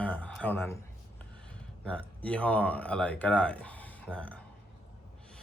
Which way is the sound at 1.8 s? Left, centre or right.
Centre.